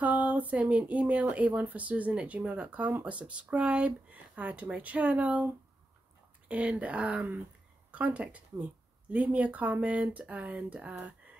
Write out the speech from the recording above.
Call, send me an email, avonforsusan@gmail.com, or subscribe to my channel and contact me. Leave me a comment and